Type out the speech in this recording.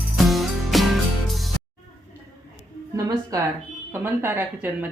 नमस्कार, कमलतारा किचनमध्ये.